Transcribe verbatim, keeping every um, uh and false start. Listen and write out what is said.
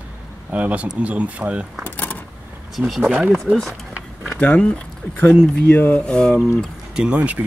Äh, was in unserem Fall ziemlich egal jetzt ist. Dann können wir ähm, den neuen Spiegel